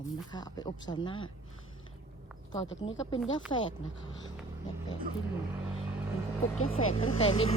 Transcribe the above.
นะคะเอาไปอบซาวน่า ต่อจากนี้ก็เป็นหญ้าแฝกนะคะหญ้าแฝกที่ลุง ปลูกหญ้าแฝกตั้งแต่ริม